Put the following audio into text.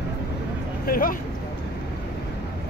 Ja.